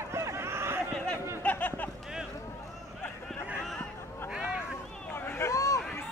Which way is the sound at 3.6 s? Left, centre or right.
Centre.